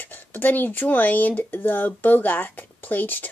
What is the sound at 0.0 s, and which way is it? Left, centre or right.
A woman's voice, left.